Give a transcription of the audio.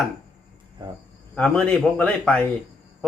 ครับ มื้อนี้ผมก็เลยไป